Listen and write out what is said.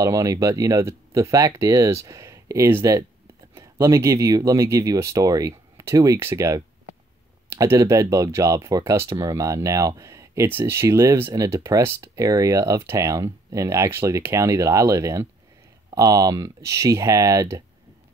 Of money. But you know, the fact is that let me give you a story. 2 weeks ago, I did a bed bug job for a customer of mine. Now, she lives in a depressed area of town, and actually the county that I live in. She had